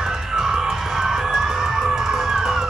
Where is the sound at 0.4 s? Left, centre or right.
Centre.